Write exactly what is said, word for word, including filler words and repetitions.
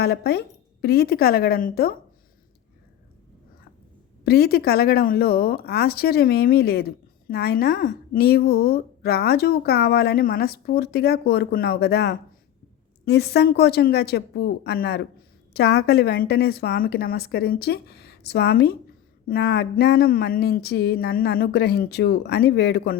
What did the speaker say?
ప్రీతి కలగడంతో ప్రీతి కలగడంలో ఆశ్చర్యమేమీ లేదు. నాయనా, నీవు రాజువు కావాలని మనస్ఫూర్తిగా కోరుకున్నావు కదా, నిస్సంకోచంగా చెప్పు అన్నారు. చాకలి వెంటనే స్వామికి నమస్కరించి, స్వామి, నా అజ్ఞానం మన్నించి నన్ను అనుగ్రహించు అని వేడుకొన్నాడు.